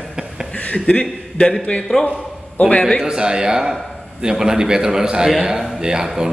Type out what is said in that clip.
Jadi dari Petro, Om Erik. Petro saya yang pernah di Petro bareng saya, Jaya Hartono.